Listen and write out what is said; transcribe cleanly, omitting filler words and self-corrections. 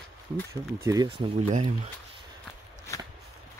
Ничего, интересно, гуляем.